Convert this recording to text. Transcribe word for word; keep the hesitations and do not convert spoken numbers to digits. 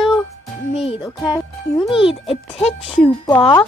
Need, okay? You need a tissue box.